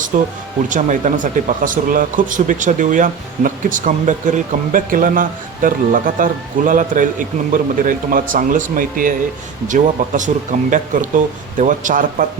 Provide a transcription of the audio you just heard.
असतो. पुढच्या मैदानासाठी बकासूरला खूप शुभेच्छा देऊया. नक्कीच कमबॅक करेल. कमबॅक केला ना तर लगातार गुलालात राहील, एक नंबरमध्ये राहील. तुम्हाला चांगलंच माहिती आहे, जेव्हा बकासूर कमबॅक करतो तेव्हा 4-5.